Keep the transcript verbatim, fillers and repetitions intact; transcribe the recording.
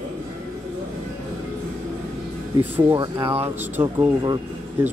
Before Alex took over his